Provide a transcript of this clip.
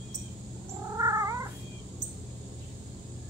(no speech)